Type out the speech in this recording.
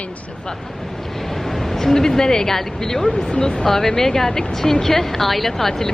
İneceğiz zaten. Şimdi biz nereye geldik biliyor musunuz? AVM'ye geldik çünkü aile tatili.